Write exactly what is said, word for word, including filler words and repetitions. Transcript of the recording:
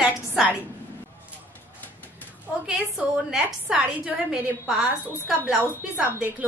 Next sari. Okay, so next sari जो है मेरे पास, उसका ब्लाउज पीस आप देख लो।